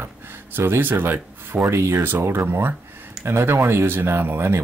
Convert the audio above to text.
So these are like 40 years old or more, and I don't want to use enamel anyway.